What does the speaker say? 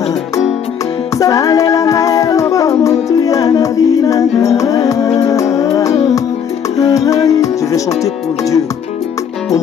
Salelanga eloko motuya na vie na nga. Je vais chanter pour Dieu.